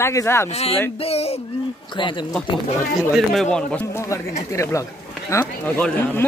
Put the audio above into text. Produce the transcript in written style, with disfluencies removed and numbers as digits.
लागेछ हाम्रो स्कुललाई। खै। तेरो मैले बनाउनु पर्छ। म गरिदिन्छु तेरो ब्लग। गर्दैन।